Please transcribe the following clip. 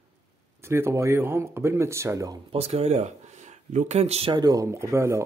تنيطوايوهم قبل ما تشعلوهم، parce que علاه؟ لو كان تشعلوهم قباله.